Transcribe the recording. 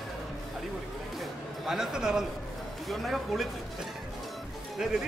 അടിപൊളി, മനസ്സ് നിറഞ്ഞു. ഇതുകൊണ്ടൊക്കെ പൊളിച്ച്.